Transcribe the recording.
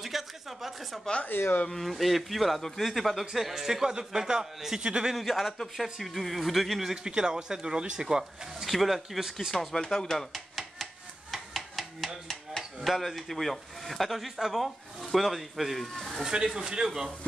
En tout cas, très sympa, très sympa. Et puis voilà, donc n'hésitez pas. Donc c'est quoi, donc Balta, si tu devais nous dire à la Top Chef, si vous deviez nous expliquer la recette d'aujourd'hui, c'est quoi? Qui veut ce qui se lance, Balta ou Dal? Dal, vas-y, t'es bouillant. Attends, juste avant. Oh non, vas-y, vas-y, vas-y. On fait les faux filets ou pas?